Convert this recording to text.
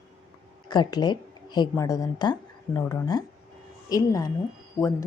Cutlet ಹೇಗೆ ಮಾಡೋದಂತ ನೋಡೋಣ. ಇಲ್ಲಿ ನಾನು ಒಂದು